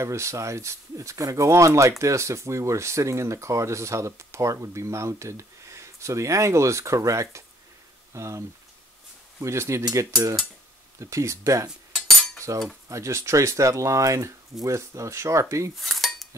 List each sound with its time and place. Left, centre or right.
0.0 s speech: right
12.4 s cutlery: right
12.9 s speech: right
15.7 s cutlery: centre